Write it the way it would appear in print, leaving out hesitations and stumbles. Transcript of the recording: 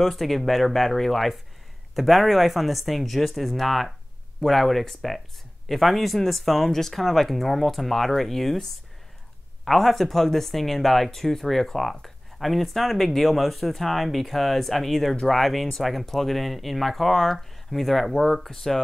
Supposed to give better battery life. The battery life on this thing just is not what I would expect. If I'm using this phone just kind of like normal to moderate use, I'll have to plug this thing in by like 2, 3 o'clock. I mean, it's not a big deal most of the time because I'm either driving so I can plug it in in my car, I'm either at work, so